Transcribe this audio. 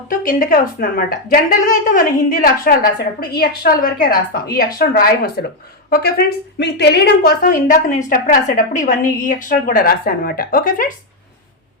కిందకే వస్తుంది అనమాట. జనరల్గా అయితే మన హిందీలో అక్షరాలు రాసేటప్పుడు ఈ అక్షరాల వరకే రాస్తాం, ఈ అక్షరం రాయం అసలు. ఓకే ఫ్రెండ్స్, మీకు తెలియడం కోసం ఇందాక నేను స్టెప్ రాసేటప్పుడు ఇవన్నీ ఈ అక్షరాలు కూడా రాసాను అనమాట. Okay friends.